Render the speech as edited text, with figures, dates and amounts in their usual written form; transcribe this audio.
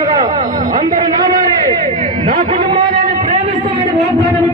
అందరూ నా వారే, నా కుటుంబాన్ని ప్రేమిస్తామని వాగ్దానం.